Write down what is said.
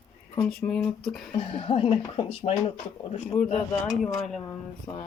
Konuşmayı unuttuk. Aynen, konuşmayı unuttuk oruçlukta. Burada da yuvarlamamız var.